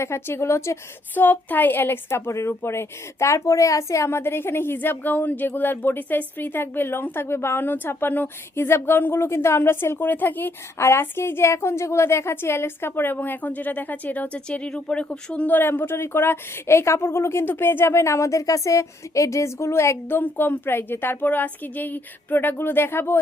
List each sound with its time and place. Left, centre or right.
0.0 s a woman's voice: left
1.1 s a woman's voice: left
10.8 s a woman's voice: left; by 15.4 s centre
15.4 s a woman's voice: left